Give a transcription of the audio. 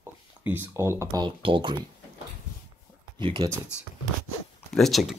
It's all about thuggery. You get it? Let's check the